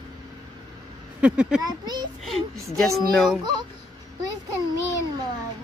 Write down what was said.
But please, It's just no. Go? Please, can me and Mom.